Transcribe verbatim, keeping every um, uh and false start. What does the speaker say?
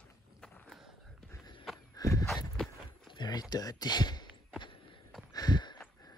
Very dirty.